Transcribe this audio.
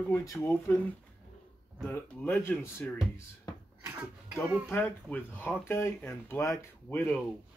We're going to open the Legend Series. It's a double pack with Hawkeye and Black Widow.